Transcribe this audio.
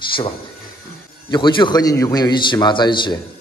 是吧？你回去和你女朋友一起吗？在一起？